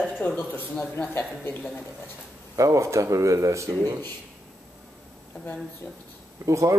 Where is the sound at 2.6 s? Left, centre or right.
Right.